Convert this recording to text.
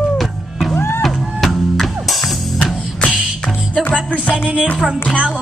The representative from California.